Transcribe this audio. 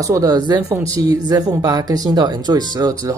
华硕的 ZenFone 7、ZenFone 8更新到 Android 12之后。